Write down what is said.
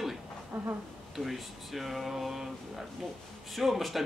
Ага. То есть, ну, все масштабируется.